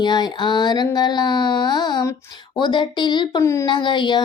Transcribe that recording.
ஆருங்களாம். உதட்டில் புன்னகையாய்.